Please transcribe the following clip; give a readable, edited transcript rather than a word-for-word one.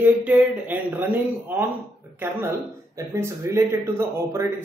Created and running on kernel, that means related to the operating